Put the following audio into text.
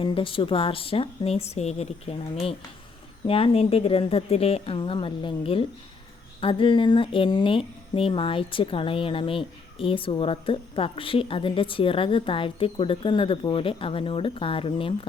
എന്റെ ശുപാർശ നീ സ്വീകരിക്കണമേ. ഞാൻ നിന്റെ ഗ്രന്ഥത്തിലെ അംഗമല്ലെങ്കിൽ അതിൽ നിന്ന് എന്നെ നീ മായ്ച്ചു കളയണമേ. ഈ സൂറത്ത് പക്ഷി അതിന്റെ ചിറക് താഴ്ത്തി കൊടുക്കുന്നത് പോലെ അവനോട് കാരുണ്യം.